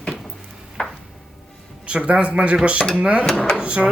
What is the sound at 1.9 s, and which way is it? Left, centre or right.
Speech, right.